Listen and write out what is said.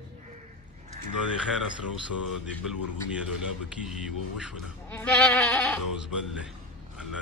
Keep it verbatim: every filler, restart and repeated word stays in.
دا د خیر سره اوس د بل ورغومي لولا به کېږي، و وشوله، دا اوس بل دی. الله.